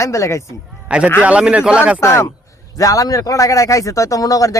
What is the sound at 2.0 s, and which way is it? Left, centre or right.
Speech, left.